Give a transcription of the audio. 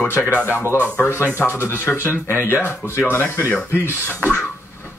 Go check it out down below. First link, top of the description. And yeah, we'll see you on the next video. Peace.